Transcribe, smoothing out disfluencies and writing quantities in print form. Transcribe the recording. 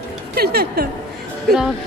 Grabe.